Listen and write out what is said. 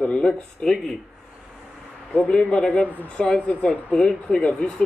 Lück Striggi. Problem bei der ganzen Scheiße ist, als Brillenträger siehst du